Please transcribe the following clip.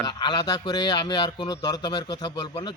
আলাদা করে আমি আর কোনো দরদামের কথা বলবো না।